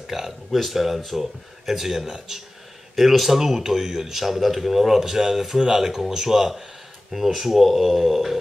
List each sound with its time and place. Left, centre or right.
0.0 s speech: centre
0.5 s speech: centre
2.0 s speech: right
3.0 s speech: centre
3.3 s speech: centre